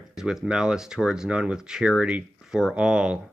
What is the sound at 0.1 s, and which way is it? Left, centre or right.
Speech, centre.